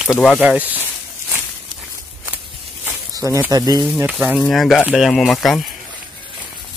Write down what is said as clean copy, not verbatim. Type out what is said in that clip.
Kedua guys. Soalnya tadi netrannya gak ada yang mau makan.